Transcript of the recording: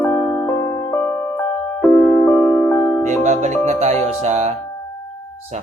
Then, babalik na tayo sa